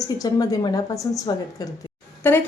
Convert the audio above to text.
किचनमध्ये मनापासून स्वागत करते. तर हे.